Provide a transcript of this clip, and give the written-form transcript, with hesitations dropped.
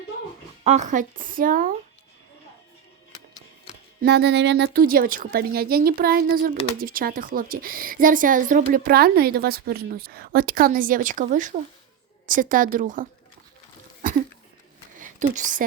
А хотя надо, наверное, ту девочку поменять. Я неправильно зробила, дівчата, хлопці. Зараз я зроблю правильно і до вас вернусь. От така в нас девочка вийшла. Це та друга. Тут все.